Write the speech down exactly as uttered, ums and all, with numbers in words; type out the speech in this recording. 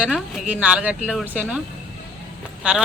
ఈ నాలుగట్లు ఊడ్చాను. తర్వాత.